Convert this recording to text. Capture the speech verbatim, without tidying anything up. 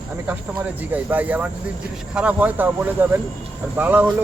আমি কাস্টমারে জিগাই, ভাই আমার যদি জিনিস খারাপ হয় তাও বলে যাবেন, আর ভালো হলেও।